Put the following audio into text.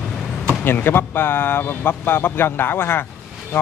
Nhìn cái bắp gân đã quá ha.